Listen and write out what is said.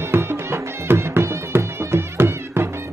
(no speech)